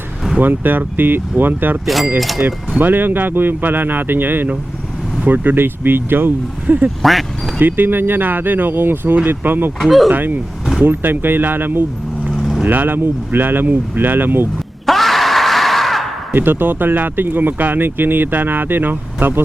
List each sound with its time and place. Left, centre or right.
0.3 s speech: right
2.1 s speech: centre
2.4 s speech: right
7.0 s speech: centre
7.6 s speech: right
9.8 s speech: centre
10.1 s speech: right
12.3 s vehicle: centre
12.6 s speech: right
14.8 s a sound: centre
16.3 s speech: right